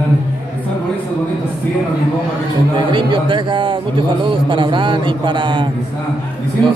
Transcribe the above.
Estar por estas bonitas tierras, mi compa, qué Desde Greenville, Texas, muchos saludos para Abraham y para los